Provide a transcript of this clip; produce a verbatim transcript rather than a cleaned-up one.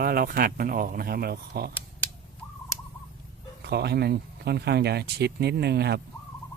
เราขัดมันออกนะครับ เราเคาะ เคาะให้มันค่อนข้างจะชิดนิดนึงนะครับ